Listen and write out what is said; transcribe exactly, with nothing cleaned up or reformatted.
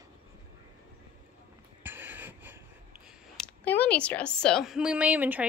Leilani's dress. So we may even try.